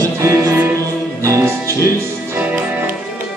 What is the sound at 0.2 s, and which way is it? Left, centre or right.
Music, right.